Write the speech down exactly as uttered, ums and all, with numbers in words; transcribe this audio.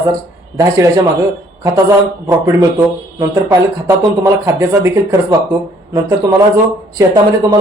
हजार दहा शेळ्याच्या मागं खताचा प्रॉफिट मिळतो. नंतर पाहिलं, खतातून तुम्हाला खाद्याचा देखील खर्च भागतो. नंतर तुम्हाला जो शेतामध्ये तुम्हाला.